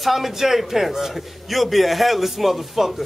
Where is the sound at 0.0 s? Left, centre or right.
Centre.